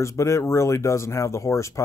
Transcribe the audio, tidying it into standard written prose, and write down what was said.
But it really doesn't have the horsepower.